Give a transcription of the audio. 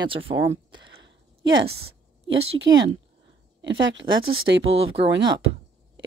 Answer for them. Yes. Yes, you can. In fact, that's a staple of growing up.